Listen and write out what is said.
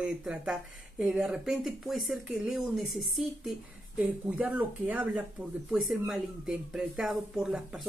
Tratar. De repente puede ser que Leo necesite cuidar lo que habla porque puede ser malinterpretado por las personas.